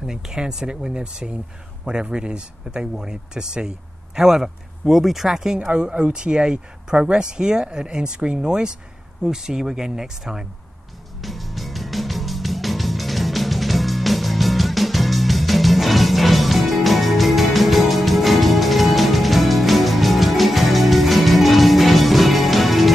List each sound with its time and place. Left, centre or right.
0.0 s speech: centre
5.7 s speech: right
11.1 s music: centre